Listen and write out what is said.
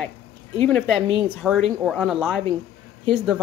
Even if that means hurting or unaliving his